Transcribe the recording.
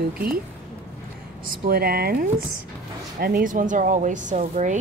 Split ends. And these ones are always so great.